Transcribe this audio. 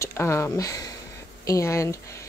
And